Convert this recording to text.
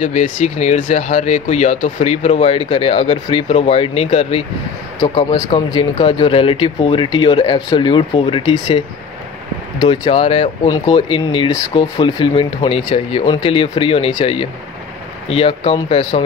जो basic needs है हर एक को या तो फ्री प्रोवाइड करे, अगर फ्री प्रोवाइड नहीं कर रही तो कम अज़ कम जिनका जो रिलेटिव पॉवर्टी और एब्सोल्यूट पॉवर्टी से दो चार है उनको इन नीड्स को फुलफिलमेंट होनी चाहिए, उनके लिए फ्री होनी चाहिए या कम पैसों।